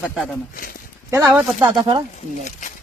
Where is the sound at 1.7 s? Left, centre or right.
Right.